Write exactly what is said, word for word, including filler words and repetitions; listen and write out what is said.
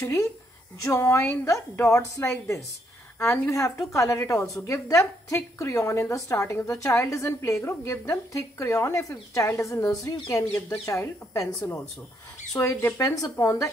Actually join the dots like this, and you have to color it also. Give them thick crayon in the starting. If the child is in playgroup, give them thick crayon. If the child is in nursery, you can give the child a pencil also. So it depends upon the